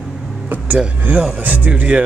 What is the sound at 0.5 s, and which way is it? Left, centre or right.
Vehicle, right.